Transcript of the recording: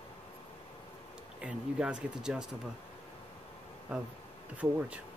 And you guys get the gist of the forge.